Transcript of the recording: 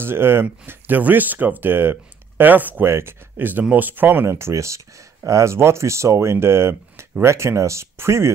The risk of the earthquake is the most prominent risk, as what we saw in the Requina's previous